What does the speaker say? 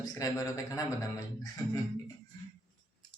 સબસ્ક્રાઈબરો તો ઘણા બધા મળ્યા.